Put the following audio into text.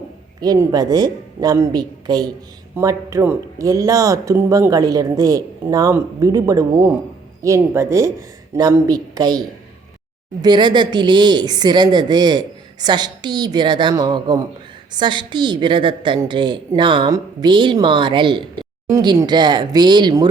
என்பது நம்பிக்கை. மற்றும் எல்லா துன்பங்களிலிருந்து நாம் விடுபடுவோம் என்பது நம்பிக்கை. விரதத்திலே சிறந்தது சஷ்டி விரதமாகும். சஷ்டி விரதத்தன்று நாம் வேல்மாறல் என்கின்ற வேல்.